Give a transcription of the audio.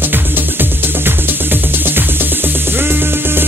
(no speech)